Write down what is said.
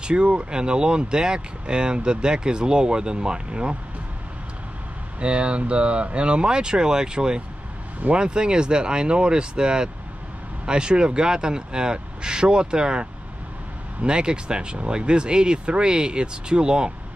2 and a long deck, and the deck is lower than mine, you know. And on my trailer, actually, one thing is that I noticed that I should have gotten a shorter neck extension. Like this 83, it's too long.